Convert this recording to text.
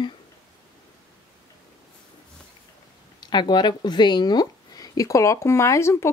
Agora, venho e coloco mais um pouquinho.